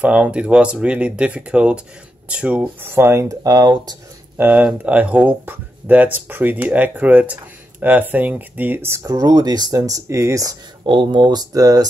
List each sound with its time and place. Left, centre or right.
0.0 s speech: centre
2.8 s speech: right
4.7 s speech: right
9.0 s speech: right
11.0 s mantra: right